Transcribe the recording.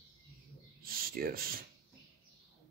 Diyoruz.